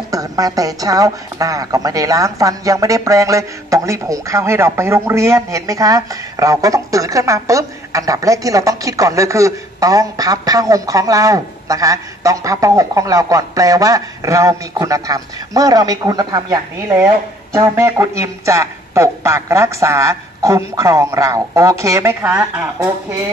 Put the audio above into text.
ตื่นมาแต่เช้า หน้าก็ไม่ได้ล้างฟันยังไม่ได้แปรงเลย ต้องรีบหุงข้าวให้เราไปโรงเรียนเห็นไหมคะ เราก็ต้องตื่นขึ้นมาปุ๊บ อันดับแรกที่เราต้องคิดก่อนเลยคือ ต้องพับผ้าห่มของเรานะคะ ต้องพับผ้าห่มของเราก่อนแปลว่าเรามีคุณธรรม เมื่อเรามีคุณธรรมอย่างนี้แล้ว เจ้าแม่กวนอิมจะปกปักรักษาคุ้มครองเรา โอเคไหมคะโอเค